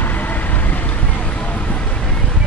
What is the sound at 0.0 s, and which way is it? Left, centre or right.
Vehicle, left.